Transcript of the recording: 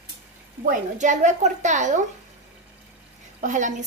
Bueno, ya lo he cortado. Ojalá mi